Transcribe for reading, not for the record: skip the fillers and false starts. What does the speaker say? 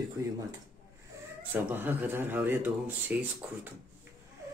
Uyumadım. Sabaha kadar havaya doğum çeyiz kurdum.